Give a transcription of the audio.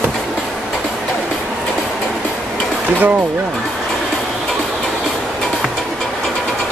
These are all worn.